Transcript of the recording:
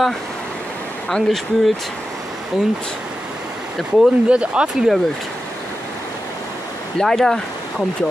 Angespült und der Boden wird aufgewirbelt. Leider kommt hier